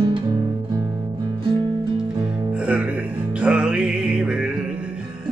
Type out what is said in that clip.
Elle est arrivée.